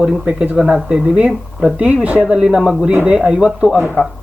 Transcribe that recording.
Scoring ಪ್ಯಾಕೇಜ್ಗಳನ್ನ ಹಾಕ್ತಾ ಇದ್ದೀವಿ. ಪ್ರತಿ ವಿಷಯದಲ್ಲಿ ನಮ್ಮ ಗುರಿ ಇದೆ 50 ಅಂಕ.